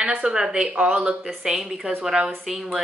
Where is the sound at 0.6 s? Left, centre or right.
Right.